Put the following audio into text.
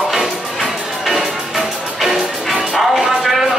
I want to